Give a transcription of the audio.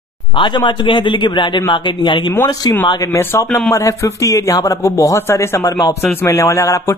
आज हम आ चुके हैं दिल्ली की ब्रांडेड मार्केट यानी कि मोनेस्ट्री मार्केट में। शॉप नंबर है 58। यहाँ पर आपको बहुत सारे समर में ऑप्शंस मिलने वाले हैं। अगर आपको